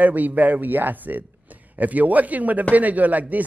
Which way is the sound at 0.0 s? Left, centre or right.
Right.